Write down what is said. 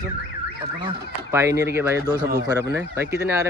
अपना पाइनियर के भाई दो सबवूफर अपने। भाई कितने आ रहे?